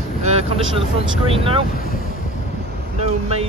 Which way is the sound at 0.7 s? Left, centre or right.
Centre.